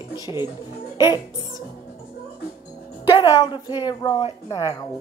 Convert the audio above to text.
Kitchen. It's get out of here right now.